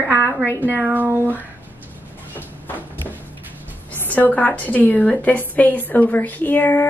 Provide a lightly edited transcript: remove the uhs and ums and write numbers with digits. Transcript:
At right now, still got to do this space over here.